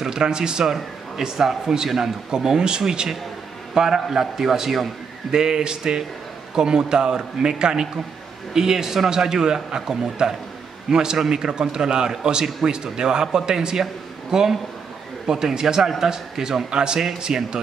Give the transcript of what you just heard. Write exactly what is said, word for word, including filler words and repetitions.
Nuestro transistor está funcionando como un switch para la activación de este conmutador mecánico y esto nos ayuda a conmutar nuestros microcontroladores o circuitos de baja potencia con potencias altas que son A C ciento.